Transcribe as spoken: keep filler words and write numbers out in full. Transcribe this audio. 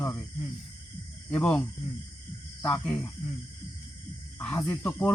হবে এবং তাকে হাজির তো।